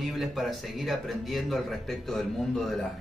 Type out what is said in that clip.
Para seguir aprendiendo al respecto del mundo de las